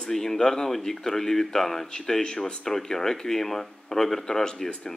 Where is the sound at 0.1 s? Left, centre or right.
Centre.